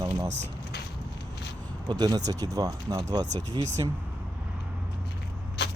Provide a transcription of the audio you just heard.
У нас 11,2 на 28.